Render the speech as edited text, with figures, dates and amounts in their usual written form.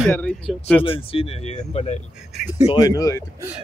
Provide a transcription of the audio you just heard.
Solo en cine y después todo desnudo.